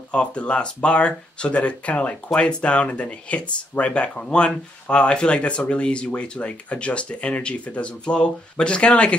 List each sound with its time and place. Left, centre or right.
0.1 s speech: left